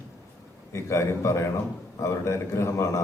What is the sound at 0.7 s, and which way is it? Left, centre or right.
A man's voice, left.